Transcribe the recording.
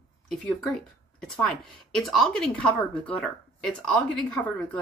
If you have grape, it's fine. It's all getting covered with glitter. It's all getting covered with glitter.